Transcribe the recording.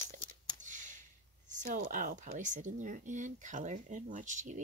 So I'll probably sit in there and color and watch TV.